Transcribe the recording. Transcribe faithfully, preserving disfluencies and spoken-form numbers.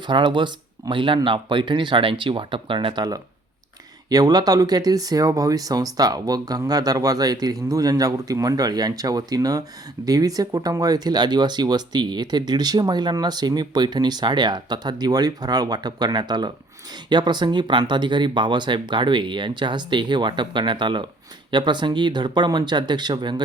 फराळ व महिलांना पैठणी साड्यांची वाटप करण्यात आलं. येवला तालुक्यातील सेवाभावी संस्था व गंगा दरवाजा येथील हिंदू जनजागृती मंडळ यांच्या वतीनं देवीचे कोटमगाव येथील आदिवासी वस्ती येथे दीडशे महिलांना सेमी पैठणी साड्या तथा दिवाळी फराळ वाटप करण्यात आलं. या प्रसंगी प्रांताधिकारी बाबासाहेब गाडवे यांच्या हस्ते हे वाटप करण्यात आलं. या प्रसंगी धडपड मंच अध्यक्ष व्यंग.